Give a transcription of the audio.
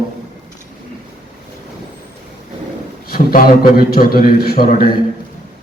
সুলতানুল কবির চৌধুরীর স্মরণে।